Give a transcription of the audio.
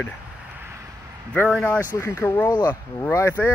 Very nice looking Corolla right there.